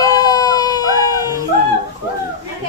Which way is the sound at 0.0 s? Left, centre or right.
Centre.